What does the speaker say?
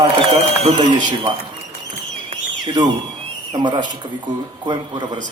ಕರ್ನಾಟಕ ಹೃದಯ ಶಿವ. ಇದು ನಮ್ಮ ರಾಷ್ಟ್ರಕವಿ ಕುವೆಂಪುರವರ.